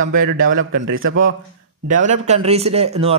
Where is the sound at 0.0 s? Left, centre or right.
Right.